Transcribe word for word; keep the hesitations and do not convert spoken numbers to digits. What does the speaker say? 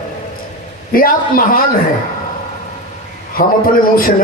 ये आप महान हैं, हम अपने मुंह से।